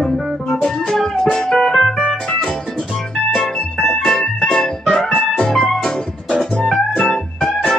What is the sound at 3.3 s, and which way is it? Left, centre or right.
Music, centre.